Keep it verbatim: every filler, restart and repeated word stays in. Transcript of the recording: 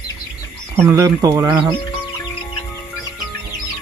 เพราะมันเริ่มโตแล้วนะครับ